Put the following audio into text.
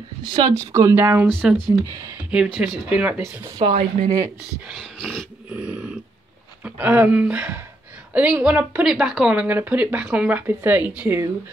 Suds have gone down, the suds in here because it's been like this for 5 minutes. I think when I put it back on, I'm going to put it back on Rapid 32.